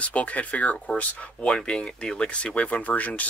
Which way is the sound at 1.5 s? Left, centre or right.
Left.